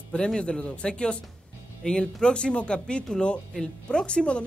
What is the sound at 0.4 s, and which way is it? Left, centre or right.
Speech, left.